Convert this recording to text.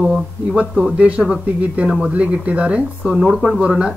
ಇವತ್ತು ದೇಶಭಕ್ತಿ ಗೀತೆಯನ್ನು ಮೊದಲಿಗೆ ಇಟ್ಟಿದ್ದಾರೆ. ಸೊ ನೋಡ್ಕೊಂಡು ಬರೋಣ.